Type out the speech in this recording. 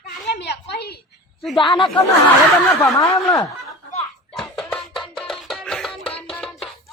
તું જા ના કમ હાલે તમને ભમાય હમણાં.